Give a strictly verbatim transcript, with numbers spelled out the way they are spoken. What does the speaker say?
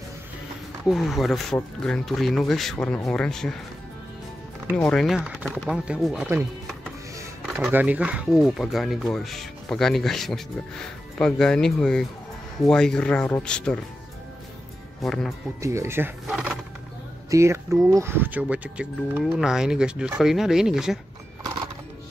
Uh, ada Ford Gran Torino guys, warna orange ya. Ini oranye cakep banget ya. Uh, apa nih? Pagani kah? Uh, Pagani guys. Pagani guys maksud gue. Pagani Huayra Roadster. Warna putih guys ya. Tidak dulu, coba cek-cek dulu. Nah, ini guys, di kali ini ada ini guys ya.